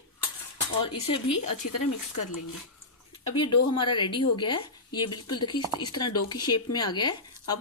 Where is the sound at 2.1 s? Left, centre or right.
Left.